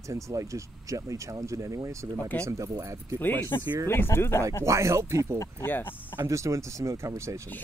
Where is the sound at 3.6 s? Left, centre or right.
Right.